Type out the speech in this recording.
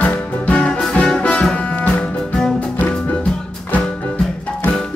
(no speech)